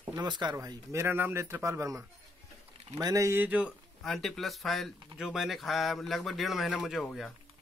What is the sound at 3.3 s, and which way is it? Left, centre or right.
Speech, right.